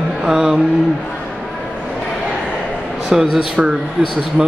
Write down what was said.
So is this for, this is